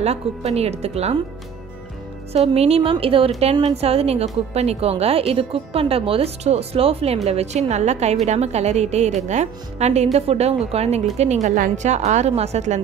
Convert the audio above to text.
நல்லா குக் பண்ணி எடுத்துக்கலாம். ஸோ மினிமம் இதை ஒரு 10 மினிட்ஸாவது நீங்கள் குக் பண்ணிக்கோங்க. இது குக் பண்ணுற போது ஸ்லோ ஃப்ளேமில் வச்சு நல்லா கைவிடாமல் கிளறிட்டே இருங்க. அண்ட் இந்த ஃபுட்டை உங்கள் குழந்தைங்களுக்கு நீங்கள் லஞ்சாக 6 மாதத்துலேருந்து.